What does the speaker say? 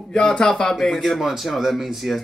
Y'all top 5 bands. If we get him on the channel, that means he has